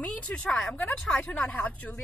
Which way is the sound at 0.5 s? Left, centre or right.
Centre.